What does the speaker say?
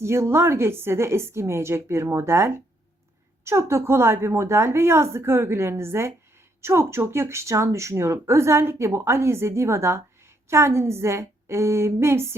Yıllar geçse de eskimeyecek bir model. Çok da kolay bir model ve yazlık örgülerinize çok çok yakışacağını düşünüyorum. Özellikle bu Alize Diva'da kendinize mevsim